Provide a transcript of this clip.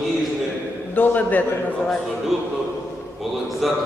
Молодіжне, Доледети називається. Абсолютно за.